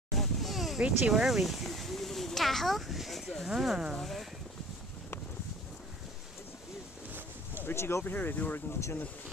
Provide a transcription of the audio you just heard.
Richie, where are we? Tahoe. Oh. Richie, go over here. Maybe we can get you in the.